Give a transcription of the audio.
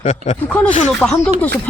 북한에서는 오빠 함경도에서.